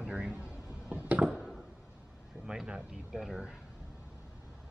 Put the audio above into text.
Wondering if it might not be better.